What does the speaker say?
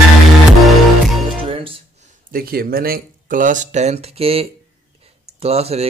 Students, देखिए मैंने class 10th के क्लास।